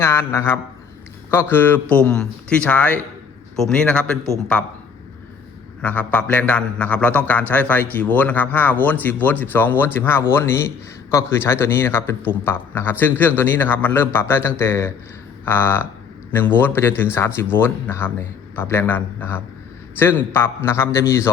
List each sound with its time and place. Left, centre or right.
0.0 s a man's voice: centre
5.8 s a man's voice: centre